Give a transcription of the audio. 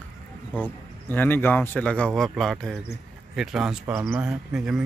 वो यानी गांव से लगा हुआ प्लाट है अभी। ये ट्रांसफार्मर है अपनी ज़मीन।